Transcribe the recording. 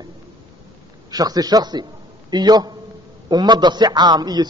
Shaksi shaksi iyo ummadda si caam iyo.